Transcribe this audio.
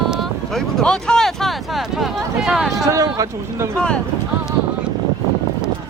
저희분들 차와요, 차와요, 차와요, 차와요. 차와요. 주차장 같이 오신다고. 차와요.